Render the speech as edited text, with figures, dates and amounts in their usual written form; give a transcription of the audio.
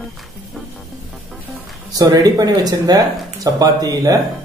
so ready பண்ணி வச்சிருந்த சப்பாத்தியில